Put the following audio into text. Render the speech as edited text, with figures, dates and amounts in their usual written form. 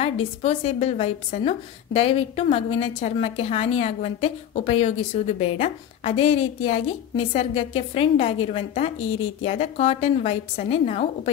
ಡಿಸ್ಪೋಸೇಬಲ್ ವೈಪ್ಸನ್ನು ದಯವಿಟ್ಟು ಮಗುವಿನ ಚರ್ಮಕ್ಕೆ ಹಾನಿಯಾಗುವಂತೆ ಉಪಯೋಗಿಸುವುದು ಬೇಡ. ಅದೇ ರೀತಿಯಾಗಿ ನಿಸರ್ಗಕ್ಕೆ ಫ್ರೆಂಡ್ ಆಗಿರುವಂತಹ ಈ ರೀತಿಯಾದ ಕಾಟನ್ ವೈಪ್ಸನ್ನೇ ನಾವು.